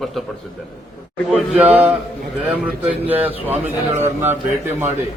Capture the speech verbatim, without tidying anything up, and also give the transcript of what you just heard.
ಸ್ಪಷ್ಟಪಡಿಸಿದ್ದೇನೆ. ಪೂಜ್ಯ ಜಯಮೃತ್ಯುಂಜಯ ಸ್ವಾಮೀಜಿಗಳವರನ್ನ ಭೇಟಿ ಮಾಡಿ.